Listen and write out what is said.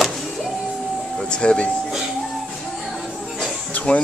It's heavy.